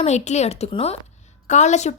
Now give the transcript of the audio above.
நம்ம இட்லி எடுத்துக்கணும். காலைல ஷிஃப்ட்.